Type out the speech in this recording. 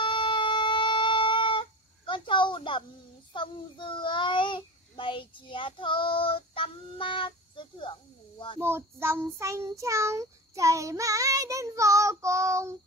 Con trâu đầm sông dưới, bầy chìa thô tắm mát dưới thượng nguồn. Một dòng xanh trong chảy mãi đến vô cùng.